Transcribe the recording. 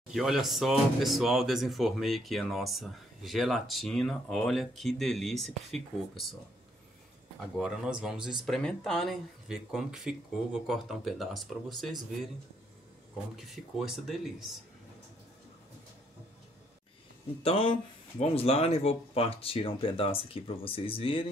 E olha só, pessoal, desenformei aqui a nossa gelatina. Olha que delícia que ficou, pessoal. Agora nós vamos experimentar, né? Ver como que ficou. Vou cortar um pedaço para vocês verem como que ficou essa delícia. Então, vamos lá, né? Vou partir um pedaço aqui para vocês verem.